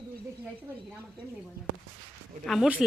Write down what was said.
দেখি যাইতে পারি কিনা, আমার তো এমনি ভয় লাগে। আমার।